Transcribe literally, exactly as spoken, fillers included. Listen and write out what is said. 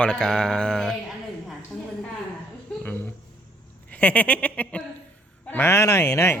แล้วก็ อันหนึ่งค่ะทั้งคนจริงค่ะ อืม มาหน่อยหน่อย.